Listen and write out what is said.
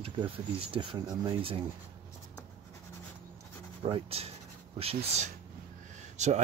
To go for these different amazing bright bushes. So.